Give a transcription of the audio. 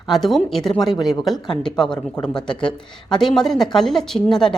அதுவும் எதிர்மறை விளைவுகள் கண்டிப்பாக வரும் குடும்பத்துக்கு. அதே மாதிரி இந்த கல்லில் சின்னதாக